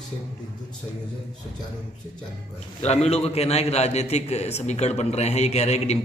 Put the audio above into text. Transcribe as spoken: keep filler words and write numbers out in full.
से विद्युत संयोजन सुचारू रूप से चालू कर। ग्रामीणों का कहना है कि राजनीतिक समीकरण बन रहे हैं, ये कह रहे हैं कि।